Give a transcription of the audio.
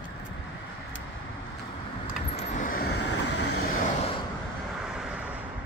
(no speech)